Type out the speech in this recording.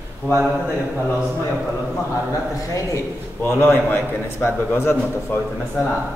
خب البته دیگه پلازما یا پلازما حرارت خیلی بالای مایه که نسبت به گازات متفاوته. مثلا.